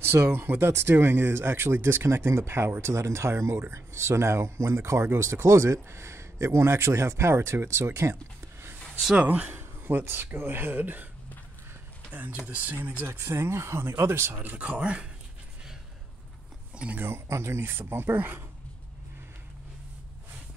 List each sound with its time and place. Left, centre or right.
0.0 s speech: right
9.0 s speech: centre
12.1 s speech: right
16.7 s speech: centre
17.0 s speech: right